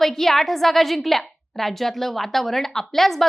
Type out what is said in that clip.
पैकी 8 जागा जिंकल्या. राज्यातलं वातावरण आपल्याच.